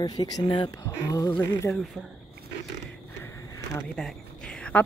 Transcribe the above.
We're fixing to pull it over. I'll be back. I'll